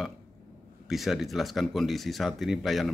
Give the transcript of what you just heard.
Bisa dijelaskan kondisi saat ini pelayanan